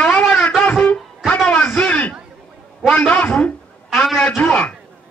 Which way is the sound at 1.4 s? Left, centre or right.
Left.